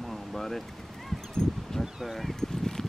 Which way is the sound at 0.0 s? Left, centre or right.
Centre.